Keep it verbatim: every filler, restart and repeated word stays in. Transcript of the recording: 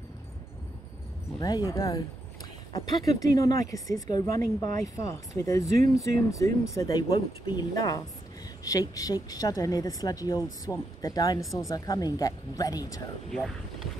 Well, there you go. A pack of Deinonychuses go running by fast with a zoom, zoom, zoom, so they won't be last. Shake, shake, shudder near the sludgy old swamp. The dinosaurs are coming, get ready to romp.